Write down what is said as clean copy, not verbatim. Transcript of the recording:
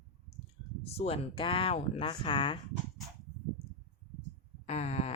ส่วน 9 นะคะ